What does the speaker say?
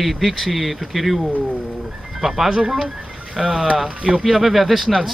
Η ντήξη του κυρίου Παπάζογλου, η οποία βέβαια δεν συνάντησε.